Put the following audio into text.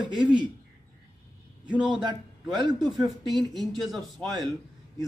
Heavy. You know that 12 to 15 inches of soil is